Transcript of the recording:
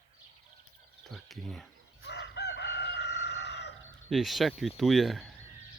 Такі. І ще квітує.